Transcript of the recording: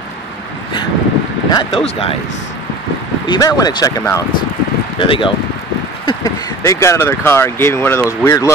Not those guys. Well, you might want to check them out. There they go. They got another car and gave me one of those weird looks.